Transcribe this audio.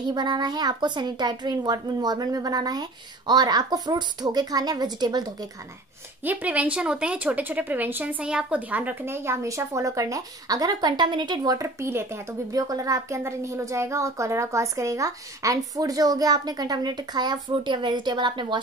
नहीं बनाना है, आपको सैनिटाइटरी इन्वायरमेंट में बनाना है और आपको फ्रूट्स धोके खाना है, वेजिटेबल धोके खाना है। ये प्रिवेंशन होते हैं, छोटे छोटे प्रिवेंशन हैं, ये आपको ध्यान रखने हैं या हमेशा फॉलो करने हैं। अगर आप contaminated water P लेते हैं तो विब्रियो कॉलरा आपके अंदर इनहेल हो जाएगा और कॉलरा कॉज करेगा। एंड फूड जो हो गया आपने कंटामिनेटेड खाया, फ्रूट या वेजिटेबल आपने वॉश